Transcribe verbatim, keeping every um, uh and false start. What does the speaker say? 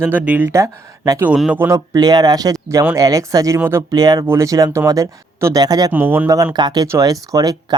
ডিলটা, নাকি অন্য কোনো প্লেয়ার আসে, যেমন অ্যালেক্স সাজির মতো প্লেয়ার বলেছিলাম তোমাদের। তো দেখা যাক মোহনবাগান কাকে চয়েস করে।